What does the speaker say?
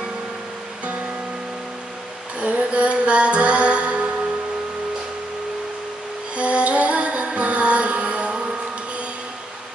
붉은 바다 흐르는 나의 온기.